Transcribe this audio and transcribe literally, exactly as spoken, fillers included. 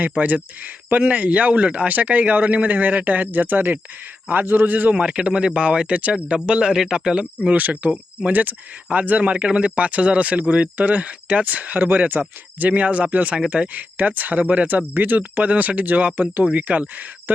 नाही पाहिजेत. पण या उलट अशा काही गावरानीमध्ये व्हेरायटी आहेत ज्याचा रेट आज रोजी जो मार्केटमध्ये भाव आहे त्याच्या डबल रेट आपल्याला मिळू शकतो. म्हणजेच आज जर मार्केटमध्ये पाच हजार असेल गृहीत, तर त्याच हरभऱ्याचा, जे मी आज आपल्याला सांगत आहे, त्याच हरभऱ्याचा बीज उत्पादनासाठी जेव्हा आपण तो विकाल तर.